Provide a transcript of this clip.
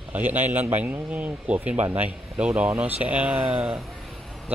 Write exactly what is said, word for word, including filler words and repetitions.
Hiện nay lăn bánh của phiên bản này đâu đó nó sẽ